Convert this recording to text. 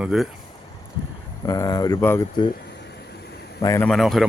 ഒരു ഭാഗത്ത് നയനമനോഹരം.